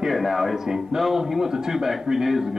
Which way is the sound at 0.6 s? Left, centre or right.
Centre.